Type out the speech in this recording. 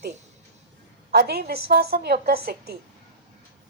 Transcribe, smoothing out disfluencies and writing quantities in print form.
అదే విశ్వాసం యొక్క శక్తి.